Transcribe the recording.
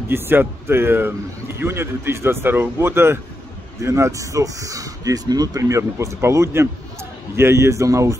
10 июня 2022 года, 12 часов 10 минут примерно после полудня. Я ездил на